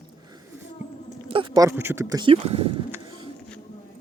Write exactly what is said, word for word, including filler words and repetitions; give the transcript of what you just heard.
Та в парку чути птахів.